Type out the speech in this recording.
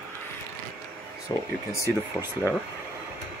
So you can see the first layer.